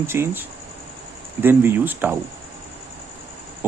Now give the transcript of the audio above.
Change, then we use tau.